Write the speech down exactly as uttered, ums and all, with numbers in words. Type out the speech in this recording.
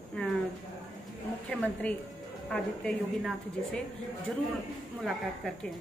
मुख्यमंत्री आदित्य योगीनाथ जी से ज़रूर मुलाकात करके।